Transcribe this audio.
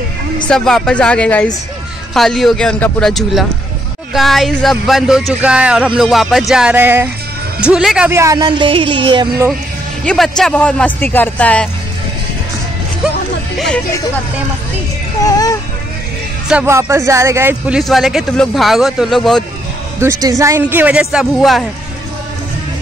सब वापस आ गए गाइस, खाली हो गया उनका पूरा झूला। तो गाइस अब बंद हो चुका है और हम लोग वापस जा रहे हैं। झूले का भी आनंद ले ही लिए हम लोग। ये बच्चा बहुत मस्ती करता है। बच्चे तो करते हैं मस्ती। सब वापस जा रहे गाइस। पुलिस वाले के तुम लोग भागो, तुम लोग बहुत दुष्ट इंसान, इनकी वजह से सब हुआ है।